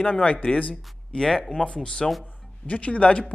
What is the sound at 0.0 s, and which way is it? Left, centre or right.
Speech, left.